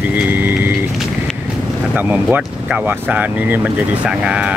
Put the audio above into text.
Atau membuat kawasan ini menjadi sangat